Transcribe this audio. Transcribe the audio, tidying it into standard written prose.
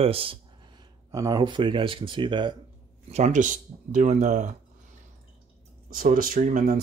This, and hopefully you guys can see that. So I'm just doing the SodaStream and then